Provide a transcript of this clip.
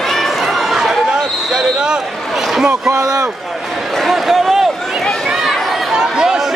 Shut it up, shut it up. Come on, Carlo. Come on, Carlo.